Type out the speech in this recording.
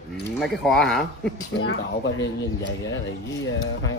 Mấy cái kho hả? Tụ cộ coi riêng như vậy thì với hai.